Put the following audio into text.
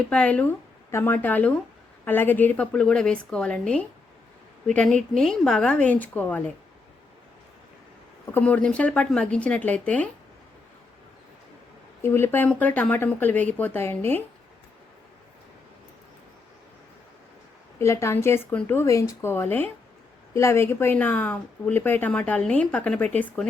ఉల్లిపాయలు, టమాటాలు అలాగే జీడిపప్పులు కూడా వేసుకోవాలండి. వీటన్నిటిని బాగా వేయించుకోవాలి. ఒక 3 నిమిషాల పాటు మగ్గించినట్లయితే ఈ ఉల్లిపాయ ముక్కలు, టమాటా ముక్కలు వేగిపోతాయండి. ఇలా టర్న్ చేసుకుంటూ వేయించుకోవాలి. ఇలా వేగిపోయిన ఉల్లిపాయ టమాటాలని పక్కన పెట్టేసుకొని.